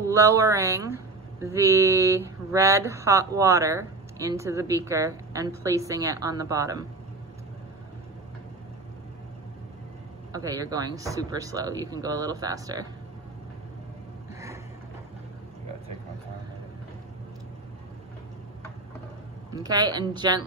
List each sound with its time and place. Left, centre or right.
0.0 s speech: centre
10.3 s speech: centre
19.5 s speech: centre